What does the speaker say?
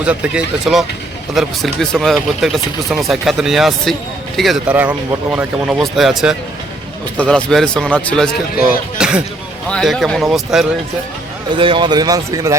পূজা থেকেই। তো চলো তাদের শিল্পীর সঙ্গে, প্রত্যেকটা শিল্পীর সঙ্গে সাক্ষাৎ নিয়ে আসছি, ঠিক আছে। তারা এখন বর্তমানে কেমন অবস্থায় আছে, ওস্তাদ রাসবিহারীর সঙ্গে নাচছিল আজকে, তো কে কেমন অবস্থায় রয়েছে। এই যে আমাদের হিমাংশু এখানে।